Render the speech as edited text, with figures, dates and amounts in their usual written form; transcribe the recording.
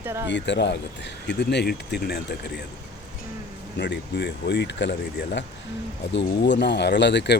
ಈ ಥರ ಆಗುತ್ತೆ. ಇದನ್ನೇ ಹಿಟ್ಟು ತಿಗಣೆ ಅಂತ ಕರೆಯೋದು. ನೋಡಿ, ವೈಟ್ ಕಲರ್ ಇದೆಯಲ್ಲ, ಅದು ಹೂವನ್ನ ಅರಳೋದಕ್ಕೆ.